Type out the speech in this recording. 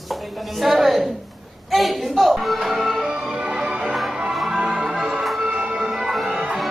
7, 8, hinto!